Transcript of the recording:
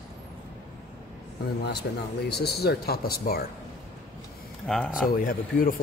And then last but not least, this is our tapas bar. So we have a beautiful